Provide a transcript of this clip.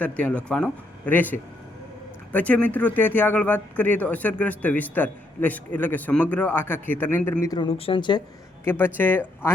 ત્યાં લખવાનો રહેશે. પછી મિત્રો, તેથી આગળ વાત કરીએ તો અસરગ્રસ્ત વિસ્તાર એટલે કે સમગ્ર આખા ખેતરની અંદર મિત્રો નુકસાન છે કે પછી.